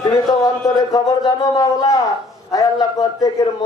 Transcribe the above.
তুমি তো অন্তরের খবর জানো মাওলা। আয় আল্লাহ, প্রত্যেকের।